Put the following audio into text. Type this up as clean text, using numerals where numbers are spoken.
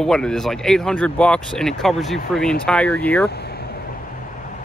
What it is, like 800 bucks, and it covers you for the entire year.